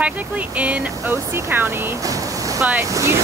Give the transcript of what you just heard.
Technically in OC County, but you just